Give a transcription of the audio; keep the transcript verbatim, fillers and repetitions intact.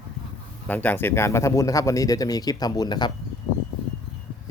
หลังจากเสร็จงานมาทำบุญนะครับ วันนี้เดี๋ยวจะมีคลิปทำบุญนะครับ